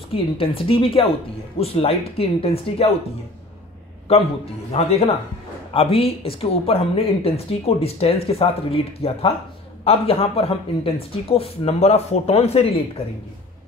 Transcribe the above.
उसकी इंटेंसिटी भी क्या होती है, उस लाइट की इंटेंसिटी क्या होती है, कम होती है। यहाँ देखना, अभी इसके ऊपर हमने इंटेंसिटी को डिस्टेंस के साथ रिलेट किया था, अब यहाँ पर हम इंटेंसिटी को number of photon से रिलेट करेंगे।